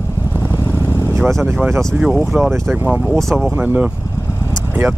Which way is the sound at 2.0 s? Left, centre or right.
Centre.